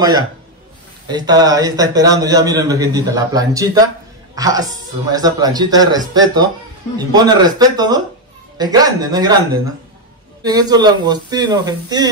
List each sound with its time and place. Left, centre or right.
1.0 s a man's voice: centre
10.4 s a man's voice: centre